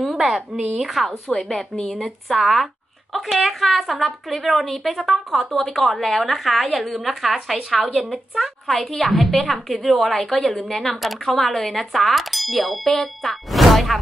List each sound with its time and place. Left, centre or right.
0.1 s a sound: centre
0.7 s a woman's voice: centre
12.8 s speech: centre
13.2 s a woman's voice: centre